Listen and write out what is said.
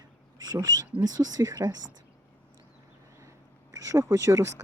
Що ж, несу свій хрест. Про що я хочу розказати?